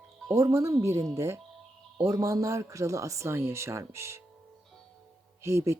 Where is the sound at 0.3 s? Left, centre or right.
Right.